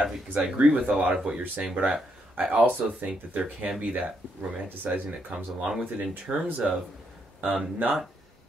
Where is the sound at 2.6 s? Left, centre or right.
Right.